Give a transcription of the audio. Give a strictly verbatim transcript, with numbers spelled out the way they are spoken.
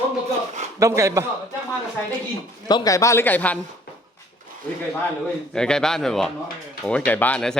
ต้มไก่บ้าน จักมาแต่ใส่ได้กิน ต้มไก่บ้านหรือไก่พันธุ์ เฮ้ยไก่บ้านเลย เออไก่บ้านไปบ่โอ้ยไก่บ้านนะ